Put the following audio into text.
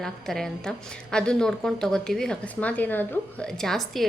ಹಾಕ್ತಾರೆ ಅಂತ ಅದು ನೋಡ್ಕೊಂಡು ತೊಗೋತೀವಿ. ಅಕಸ್ಮಾತ್ ಏನಾದರೂ ಜಾಸ್ತಿ.